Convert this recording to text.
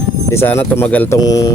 Di sana tumagal tong